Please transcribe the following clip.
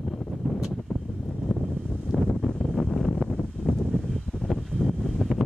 (no speech)